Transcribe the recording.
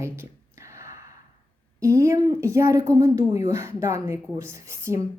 І я рекомендую даний курс всім.